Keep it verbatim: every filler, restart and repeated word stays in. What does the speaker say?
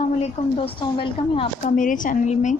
अस्सलाम दोस्तों, welcome है आपका मेरे चैनल में।